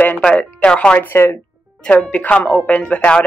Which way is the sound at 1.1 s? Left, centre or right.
Left.